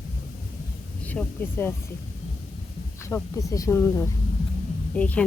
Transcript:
সব কিছু আছে, সব কিছু সুন্দর এইখানে।